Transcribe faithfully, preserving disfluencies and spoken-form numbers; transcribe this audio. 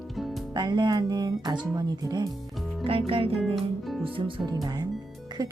빨래하는 아주머니들의 깔깔대는 웃음소리만.